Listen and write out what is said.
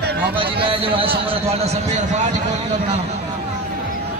بابا جی، میں جو ہے عمر تہاڈا سپیئر پارٹ ہی کوئی نہیں لبھنا۔